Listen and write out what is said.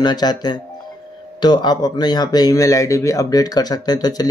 चाहते हैं तो आप अपना यहाँ पे ईमेल आईडी भी अपडेट कर सकते हैं। तो चलिए।